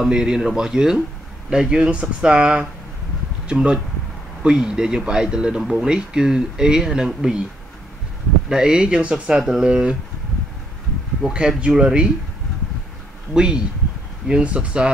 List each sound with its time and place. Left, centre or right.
0.0 s speech: centre
8.5 s speech: centre
11.2 s speech: centre
13.3 s speech: centre